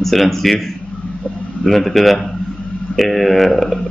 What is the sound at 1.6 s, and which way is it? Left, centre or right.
Speech, centre.